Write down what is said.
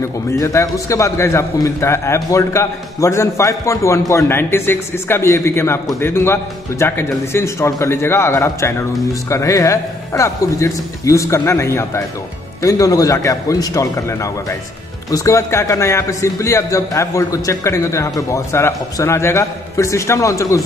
को मिल जाता है। उसके बाद गाइज आपको मिलता है ऐप वॉल्ट का वर्जन 5.1.96, इसका भी APK मैं आपको दे दूंगा, तो जाकर जल्दी से इंस्टॉल कर लीजिएगा अगर आप चाइना रोम यूज कर रहे हैं और आपको विजेट्स यूज करना नहीं आता है तो इन दोनों को जाके आपको इंस्टॉल कर लेना होगा गाइज। उसके बाद क्या करना है, यहाँ पे सिंपली आप जब ऐप वॉल्ट को चेक करेंगे तो यहाँ पे बहुत सारा ऑप्शन आ जाएगा। फिर सिस्टम लॉन्चर को